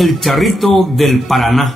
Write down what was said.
El Charrito del Paraná.